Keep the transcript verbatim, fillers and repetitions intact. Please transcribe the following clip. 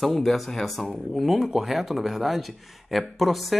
Dessa reação. O nome correto, na verdade, é processo.